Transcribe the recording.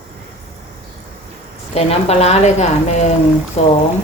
ใส่น้ำปลาร้าเลยค่ะ หนึ่ง สอง